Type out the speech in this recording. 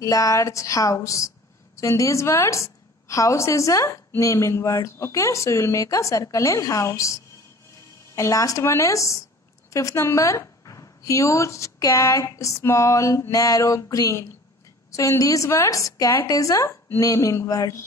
large, house. So in these words, house is a naming word. Okay, so you will make a circle in house. And last one is fifth number, huge, cat, small, narrow, green. So in these words, cat is a naming word.